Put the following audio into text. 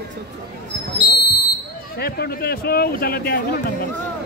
Save गर्नु त यसो उज्यालो देखाएको नम्बर।